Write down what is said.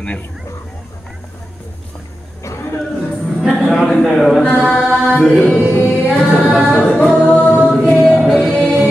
Tener. Madre.